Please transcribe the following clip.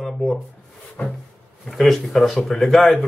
Набор. Крышки хорошо прилегают.